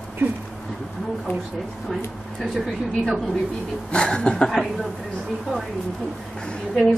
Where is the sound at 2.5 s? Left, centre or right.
Centre.